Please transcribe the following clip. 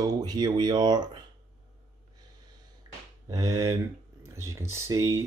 So here we are. As you can see,